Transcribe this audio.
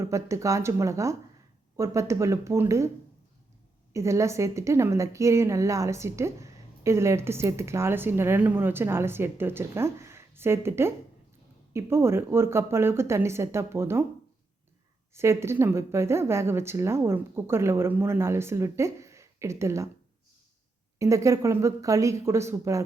ஒரு 10 காஞ்ச மிளகா, ஒரு 10 பல்லு பூண்டு, இதெல்லாம் சேர்த்துட்டு நம்ம இந்த கீரையும் நல்லா அலசிட்டு இதில் எடுத்து சேர்த்துக்கலாம். அலசி 2-3 வச்சு நான் அலசி எடுத்து வச்சுருக்கேன். சேர்த்துட்டு இப்போ ஒரு கப் அளவுக்கு தண்ணி சேர்த்தா போதும். சேர்த்துட்டு நம்ம இப்போ இதை வேக வச்சிடலாம். ஒரு குக்கரில் ஒரு 3-4 விசில் விட்டு எடுத்துடலாம். இந்த கீரை குழம்பு களிக்கு கூட சூப்பராக இருக்கும்.